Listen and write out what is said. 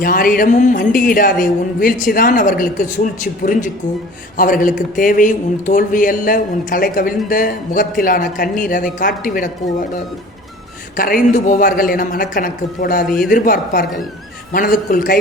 யாரிடமும் மண்டியிடாதே. உன் வீழ்ச்சிதான் அவர்களுக்கு சூழ்ச்சி, புரிஞ்சுக்கு. அவர்களுக்கு தேவை உன் தோல்வி அல்ல, உன் தலை கவிழ்ந்த முகத்திலான கண்ணீர். அதை காட்டிவிடக்கூடாது. கரைந்து போவார்கள் என மனக்கணக்கு போடாதே. எதிர்பார்ப்பார்கள். மனதுக்குள் கை.